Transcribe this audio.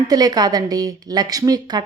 కాంతులే కాదండి, లక్ష్మీ.